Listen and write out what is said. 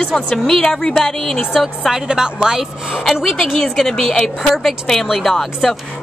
Just wants to meet everybody, and he's so excited about life, and we think he is going to be a perfect family dog. So